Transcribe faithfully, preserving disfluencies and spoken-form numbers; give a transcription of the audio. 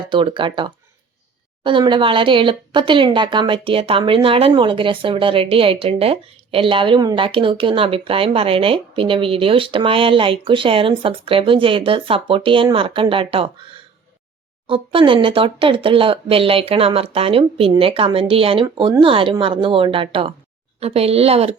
ചേർത്ത് കൊടുക്കാം കേട്ടോ. അപ്പോൾ നമ്മുടെ വളരെ എളുപ്പത്തിൽ ഉണ്ടാക്കാൻ പറ്റിയ തമിഴ്നാടൻ മുളക് രസം ഇവിടെ റെഡി ആയിട്ടുണ്ട്. എല്ലാവരും ഉണ്ടാക്കി നോക്കി ഒന്ന് അഭിപ്രായം പറയണേ. പിന്നെ വീഡിയോ ഇഷ്ടമായാൽ ലൈക്കും ഷെയറും സബ്സ്ക്രൈബും ചെയ്ത് സപ്പോർട്ട് ചെയ്യാൻ മറക്കണ്ട കേട്ടോ. ഒപ്പം തന്നെ തൊട്ടടുത്തുള്ള ബെല്ലൈക്കൺ അമർത്താനും പിന്നെ കമൻറ്റ് ചെയ്യാനും ഒന്നും ആരും മറന്നു പോകണ്ട കേട്ടോ. അപ്പോൾ എല്ലാവർക്കും.